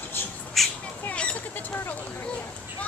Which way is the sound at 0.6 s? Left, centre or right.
Centre.